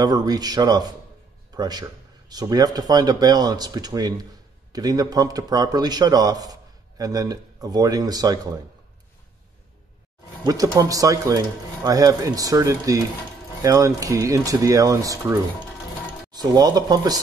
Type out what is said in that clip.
Never reach shutoff pressure. So we have to find a balance between getting the pump to properly shut off and then avoiding the cycling. With the pump cycling, I have inserted the Allen key into the Allen screw. So while the pump is